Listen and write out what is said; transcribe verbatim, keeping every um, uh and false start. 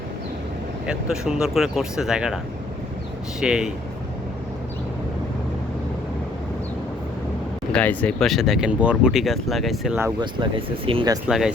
এত সুন্দর করে করছে জায়গাটা সেই। গাইস, এই পাশে দেখেন বরবটি গাছ লাগাইছে, লাউ গাছ লাগাইছে, সিম গাছ লাগাইছে।